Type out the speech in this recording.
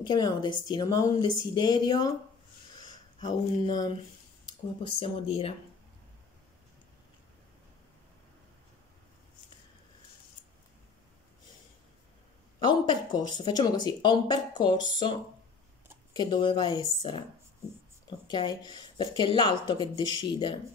Chiamiamolo destino, ma a un desiderio, a un, come possiamo dire? A un percorso, facciamo così, a un percorso che doveva essere, ok? Perché è l'alto che decide.